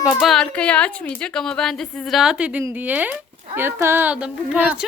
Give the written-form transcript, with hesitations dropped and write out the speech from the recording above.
Baba arkayı açmayacak ama ben de siz rahat edin diye yatağı aldım. Bu parça.